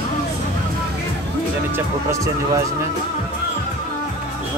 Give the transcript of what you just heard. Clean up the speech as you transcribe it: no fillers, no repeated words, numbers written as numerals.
ये नीचे footrest change हुआ है इसमें।